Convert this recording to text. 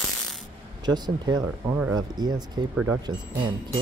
Justin Taylor, owner of ESK Productions and